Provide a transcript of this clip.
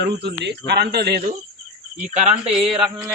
జరుగుతుంది. కరెంటు లేదు. ఈ కరెంటు ఏ రకంగా.